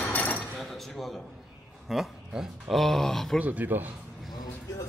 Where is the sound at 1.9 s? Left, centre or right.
Centre.